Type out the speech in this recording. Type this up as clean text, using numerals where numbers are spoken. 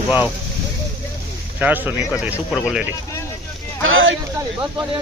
ભાવ 431, super quality.